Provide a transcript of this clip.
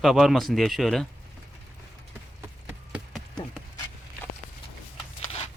Kabarmasın diye şöyle.